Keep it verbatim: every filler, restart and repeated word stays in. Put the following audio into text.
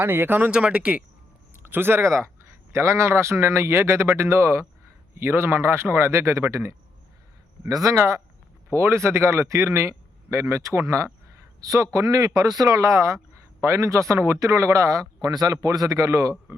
కానీ ఇక నుంచి మట్టికి చూశారు కదా, తెలంగాణ రాష్ట్రం నిన్న ఏ గతి పట్టిందో ఈరోజు మన రాష్ట్రంలో కూడా అదే గతి పట్టింది. నిజంగా పోలీస్ అధికారుల తీరుని నేను మెచ్చుకుంటున్నా. సో కొన్ని పరిస్థితుల వల్ల, పైనుంచి వస్తున్న ఒత్తిడి వల్ల కూడా కొన్నిసార్లు పోలీస్ అధికారులు.